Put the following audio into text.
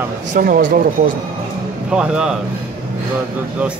Srno vas dobro pozna. Pa da, dosta.